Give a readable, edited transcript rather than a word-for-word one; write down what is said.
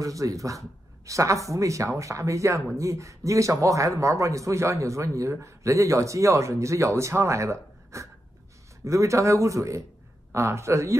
是自己赚的，啥福没享过，啥没见过。你个小毛孩子毛毛，你从小你说你是人家咬金钥匙，你是咬着枪来的，你都没张开过嘴啊！这是一。